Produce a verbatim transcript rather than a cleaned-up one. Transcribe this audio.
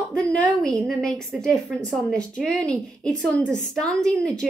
The knowing that makes the difference on this journey. It's understanding the journey.